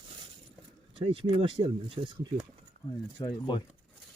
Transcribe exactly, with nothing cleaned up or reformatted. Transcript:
Çay içmeye başlayalım yani. Çay sıkıntı yok. Aynen çay Koy.